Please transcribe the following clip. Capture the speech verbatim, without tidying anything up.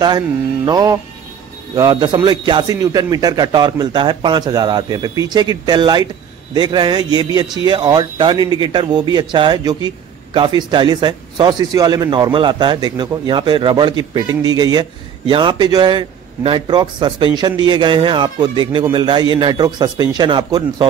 है नौ दशमलव इक्यासी न्यूटन मीटर का टॉर्क मिलता है पांच हजार R P M पे। पीछे की टेल लाइट देख रहे हैं, ये भी अच्छी है और टर्न इंडिकेटर वो भी अच्छा है जो कि काफी स्टाइलिश है। सौ सीसी वाले में नॉर्मल आता है देखने को। यहाँ पे रबड़ की पेटिंग दी गई है। यहाँ पे जो है नाइट्रोक्स सस्पेंशन दिए गए हैं, आपको देखने को मिल रहा है। ये नाइट्रोक्स सस्पेंशन आपको सौ।